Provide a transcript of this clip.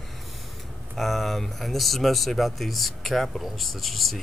And this is mostly about these capitals that you see.